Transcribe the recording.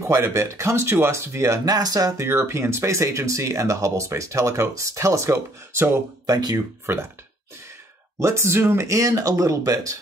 Quite a bit, comes to us via NASA, the European Space Agency, and the Hubble Space Telescope. So thank you for that. Let's zoom in a little bit.